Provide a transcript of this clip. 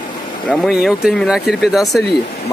Pra amanhã eu terminar aquele pedaço ali.